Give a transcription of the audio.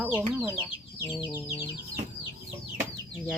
อมเพิ่นว่า โอ้ ยา